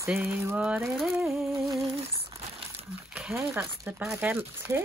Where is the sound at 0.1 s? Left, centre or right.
Centre.